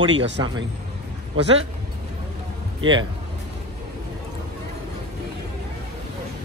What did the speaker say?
Or something. Was it? Yeah.